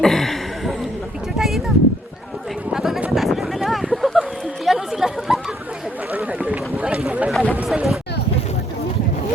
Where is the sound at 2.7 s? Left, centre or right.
Centre.